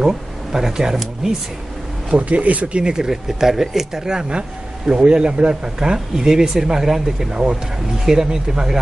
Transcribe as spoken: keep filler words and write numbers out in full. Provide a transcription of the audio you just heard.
Para que armonice, porque eso tiene que respetar. Esta rama lo voy a alambrar para acá y debe ser más grande que la otra, ligeramente más grande.